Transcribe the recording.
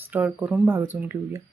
स्टर करून भाजून घेऊया.